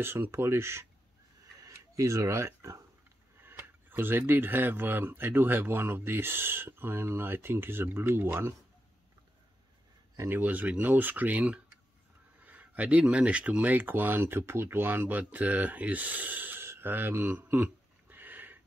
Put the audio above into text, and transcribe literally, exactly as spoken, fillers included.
On polish is alright, because I did have um, I do have one of these, and I think it's a blue one, and it was with no screen. I did manage to make one, to put one, but uh, it's um, hmm,